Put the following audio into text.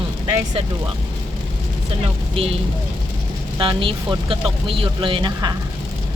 ได้สะดวก สนุกดี ตอนนี้ฝนก็ตกไม่หยุดเลยนะคะ